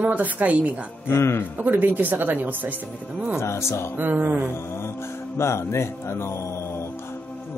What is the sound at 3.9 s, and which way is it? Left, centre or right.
Speech, right.